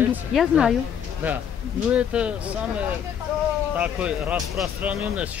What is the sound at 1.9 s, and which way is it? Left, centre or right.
Speech, centre.